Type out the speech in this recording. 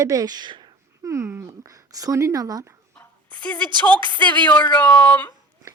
5. Sony ne lan? Sizi çok seviyorum.